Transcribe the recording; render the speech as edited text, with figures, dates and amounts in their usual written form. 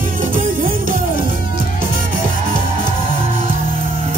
Teun Herman.